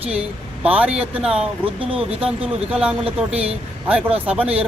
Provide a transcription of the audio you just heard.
భారీ ఎత్తున వృద్ధులు, వితంతులు, వికలాంగులతోటి ఆ యొక్క సభను.